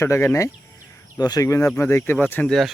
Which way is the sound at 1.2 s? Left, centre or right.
Left.